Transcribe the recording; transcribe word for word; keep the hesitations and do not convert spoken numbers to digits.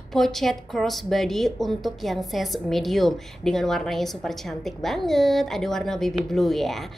Pochette crossbody untuk yang size medium dengan warnanya super cantik banget, ada warna baby blue ya.